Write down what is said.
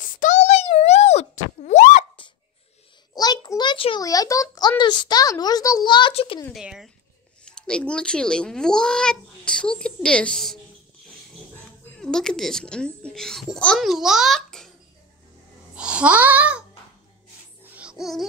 Stalling route! What? Like, literally, I don't understand. Where's the logic in there? Like, literally, what? Look at this. Look at this. Unlock? Huh?